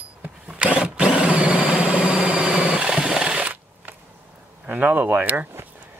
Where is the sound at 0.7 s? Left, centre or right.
Right.